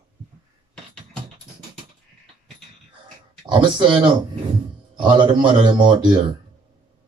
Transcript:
I'm saying now, all of the mother them out there.